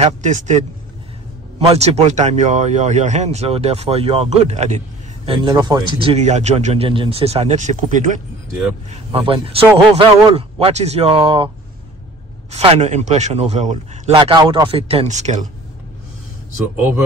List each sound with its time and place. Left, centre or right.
0.0 s speech: right
1.7 s a man's voice: centre